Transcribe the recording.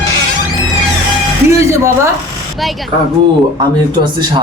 কি হয়েছে বাবা? কাকু, আমি একটু আসছি।